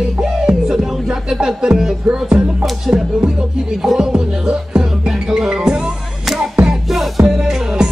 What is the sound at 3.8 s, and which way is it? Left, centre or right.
Music, centre.